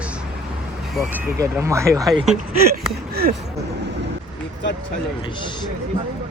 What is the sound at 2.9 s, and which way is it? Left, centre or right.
Speech, right.